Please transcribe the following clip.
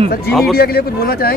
Sir जी media के लिए कुछ बोलना चाहेंगे?